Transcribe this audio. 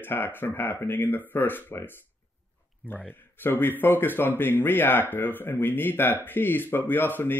Attack from happening in the first place. Right. So we focused on being reactive, and we need that piece, but we also need